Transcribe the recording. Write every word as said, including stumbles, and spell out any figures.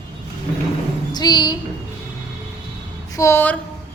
Three, four.